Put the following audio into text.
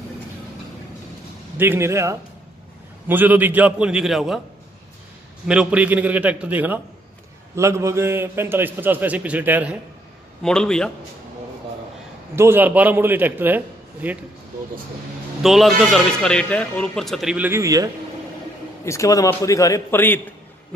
दिख नहीं रहा, मुझे तो दिख गया, आपको नहीं दिख रहा होगा। मेरे ऊपर यकीन करके ट्रैक्टर देखना। लगभग 45-50 पैसे पिछले टायर हैं। मॉडल भैया 2012 मॉडल ये ट्रैक्टर है। रेट 2,10,000 इसका रेट है और ऊपर छतरी भी लगी हुई है। इसके बाद हम आपको दिखा रहे हैं प्रीत।